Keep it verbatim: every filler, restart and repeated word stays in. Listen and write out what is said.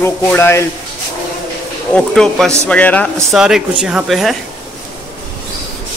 Crocodile, octopus वगैरह सारे कुछ यहाँ पे है।